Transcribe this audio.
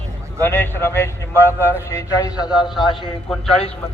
गणेश रमेश निंबाळकर 46,639 मते.